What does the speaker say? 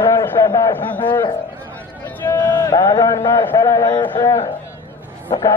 شهباز شيدي پهلوان ماشاءالله ويس.